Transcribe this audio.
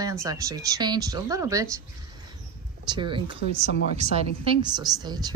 Plans actually changed a little bit to include some more exciting things, so stay tuned.